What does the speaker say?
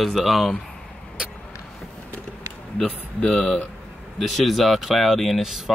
The shit is all cloudy and it's